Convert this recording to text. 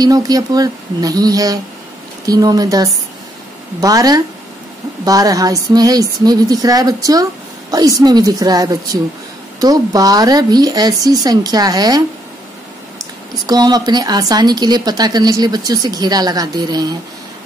तीनों की अपवर्त नहीं है, तीनों में 10। 12, 12 हाँ इसमें है, इसमें भी दिख रहा है बच्चों और इसमें भी दिख रहा है बच्चों। तो 12 भी ऐसी संख्या है, इसको हम अपने आसानी के लिए पता करने के लिए बच्चों से घेरा लगा दे रहे हैं।